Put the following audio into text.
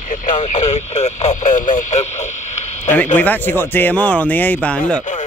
And we've actually got DMR on the A-band, look.